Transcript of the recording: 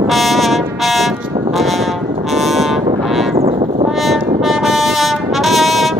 (no speech)